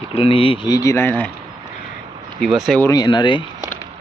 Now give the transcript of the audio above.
इकडून ही जी लाईन आहे ही वसईवरून येणार आहे.